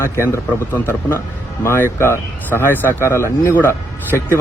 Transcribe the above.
కేంద్ర ప్రభుత్వం తరపున మా యొక్క సహాయ సహకారాలన్నీ కూడా శక్తి.